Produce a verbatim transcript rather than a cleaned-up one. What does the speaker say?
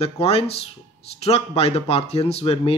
The coins struck by the Parthians were mainly